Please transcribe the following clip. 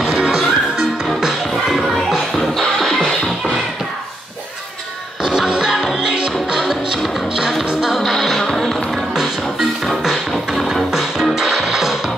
A revelation of the truth and justice of our minds.